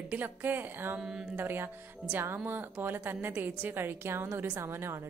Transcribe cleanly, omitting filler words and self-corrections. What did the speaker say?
ബ്രെഡിലൊക്കെ എന്താ പറയുക, ജാമ് പോലെ തന്നെ തേച്ച് കഴിക്കാവുന്ന ഒരു സാധനമാണ്.